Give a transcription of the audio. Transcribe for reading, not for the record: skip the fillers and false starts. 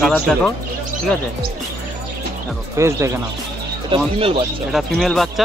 Colour দেখো, ঠিক আছে, দেখো ফেস দেখে নাও। এটা ফিমেল বাচ্চা, এটা ফিমেল বাচ্চা।